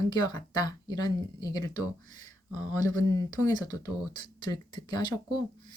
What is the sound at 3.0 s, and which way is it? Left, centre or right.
Speech, centre.